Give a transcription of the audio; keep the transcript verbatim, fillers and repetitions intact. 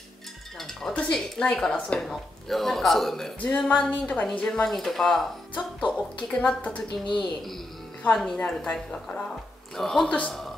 なんか私ないから、そういうの。なんかそうだね。じゅうまん人とかにじゅうまん人とかちょっと大きくなった時にファンになるタイプだから、本当。